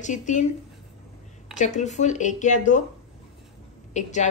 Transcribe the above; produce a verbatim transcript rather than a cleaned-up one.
तीन, चक्रफूल एक या दो, एक चाय।